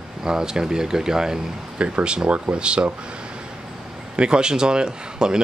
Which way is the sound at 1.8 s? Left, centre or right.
Right.